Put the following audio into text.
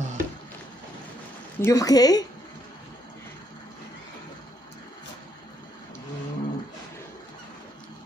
You okay?